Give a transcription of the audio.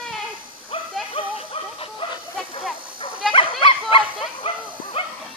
Teco, Teco, Teco, Teco, Teco, Teco.